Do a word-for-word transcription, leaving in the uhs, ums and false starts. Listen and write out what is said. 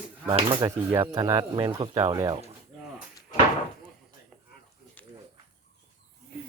บาดมันก็สิเหยียบถนัดแม่นความเจ้าแล้ว